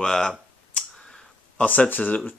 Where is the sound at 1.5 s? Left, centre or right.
Left.